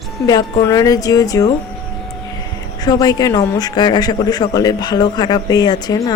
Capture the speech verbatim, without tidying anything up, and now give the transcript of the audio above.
Bekkunore Jio Jio. সবাইকে নমস্কার। আশা করি সকলে ভালো খারাপেই আছেন।